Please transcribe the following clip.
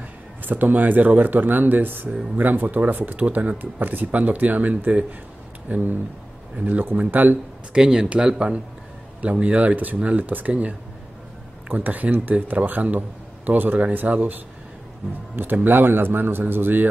Esta toma es de Roberto Hernández, un gran fotógrafo que estuvo también participando activamente en el documental. Taxqueña, en Tlalpan, la unidad habitacional de Tasqueña. Cuánta gente trabajando, todos organizados. Nos temblaban las manos en esos días.